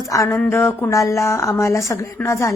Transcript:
आनंद कुणालला, आम्हाला सगळ्यांना झाला.